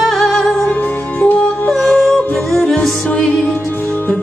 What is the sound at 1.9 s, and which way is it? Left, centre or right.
Yodeling, centre.